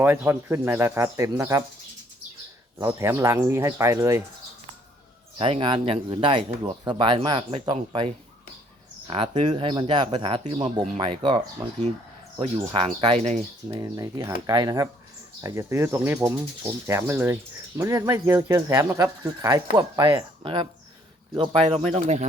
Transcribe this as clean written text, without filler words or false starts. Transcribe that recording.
100ท่อนขึ้นในราคาเต็มนะครับ เราแถมลังนี้ให้ไปเลย ใช้งานอย่างอื่นได้สะดวกสบายมากไม่ต้องไป หาซื้อให้มันยากไปหาซื้อมาบ่มใหม่ก็บางทีก็อยู่ห่างไกลในที่ห่างไกลนะครับใครจะซื้อตรงนี้ผมแถมให้เลย มันไม่เชิงแถมนะครับ คือขายควบไปนะครับ คือเอาไปเราไม่ต้องไปหา